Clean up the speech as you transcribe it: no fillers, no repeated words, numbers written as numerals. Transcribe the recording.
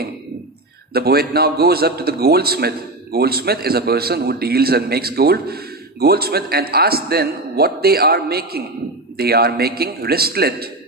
The poet now goes up to the goldsmith. Goldsmith is a person who deals and makes gold. Goldsmith, and asks them what they are making. They are making wristlet.